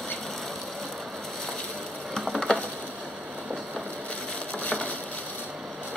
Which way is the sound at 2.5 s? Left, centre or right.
Left.